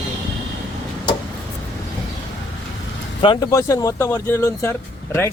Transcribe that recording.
Front position మొత్తం original ఉంది sir. Right.